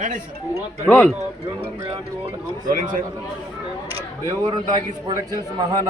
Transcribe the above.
Roll. Bhimavaram talkies productions.